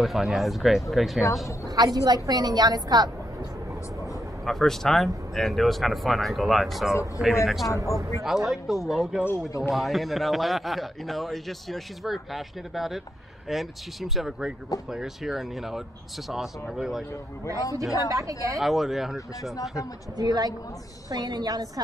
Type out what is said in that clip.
Fun, yeah, it was great, great experience. How did you like playing in Giannis Cup? My first time, and it was kind of fun, I ain't gonna lie, so maybe next time. I like the logo with the lion, and I like, you know, it just, you know, she's very passionate about it, and she seems to have a great group of players here, and, you know, it's just awesome. I really like it. Nice. Would you come back again? I would, yeah, 100%. Do you like playing in Giannis Cup?